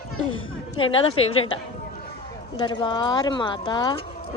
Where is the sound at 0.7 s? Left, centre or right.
Centre.